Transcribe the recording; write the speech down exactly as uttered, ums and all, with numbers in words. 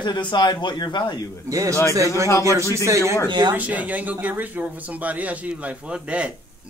To decide what your value is. Like, this Yeah, she said you ain't gonna get is how much rich. She said we think you're worth. you ain't gonna get rich. You ain't gonna get rich. You work for somebody else. She was like, fuck that.